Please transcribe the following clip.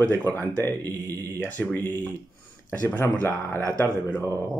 Puente colgante y así pasamos la tarde, pero.